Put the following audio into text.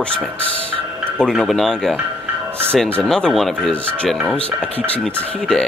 Oda Nobunaga sends another one of his generals, Akechi Mitsuhide,